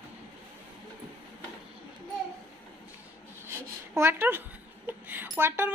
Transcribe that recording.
Water.